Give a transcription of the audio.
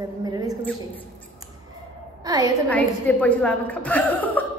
Foi a primeira vez que eu beijei. Ah, eu também. Aí depois de lá nunca parou.